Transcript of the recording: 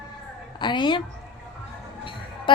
आणि.